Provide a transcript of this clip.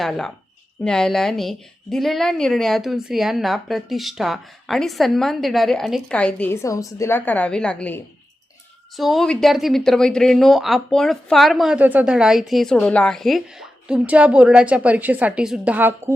आला. न्यायालयाने दिलेल्या निर्णयातून स्त्रियांना प्रतिष्ठा आणि सन्मान देणारे अनेक कायदे संसदेला करावे लागले. सो विद्यार्थी मित्रमैत्रिणींनो, आपण फार महत्त्वाचा धडा इथे सोडवला आहे. तुमच्या बोर्डाच्या परीक्षेसाठी सुद्धा हा खूप.